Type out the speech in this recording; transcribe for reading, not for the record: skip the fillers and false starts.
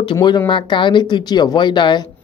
ជាមួយនឹងម៉ាកាវនេះគឺជាអ្វីដែល